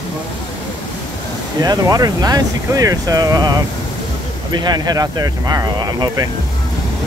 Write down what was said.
Yeah, the water's nice and clear, so I'll be trying to head out there tomorrow, I'm hoping.